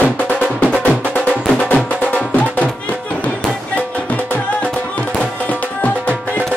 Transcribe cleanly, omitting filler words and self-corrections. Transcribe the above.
(no speech)